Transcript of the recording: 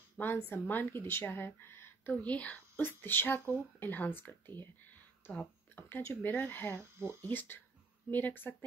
मान सम्मान की दिशा है, तो ये उस दिशा को एनहांस करती है। तो आप अपना जो मिरर है वो ईस्ट में रख सकते।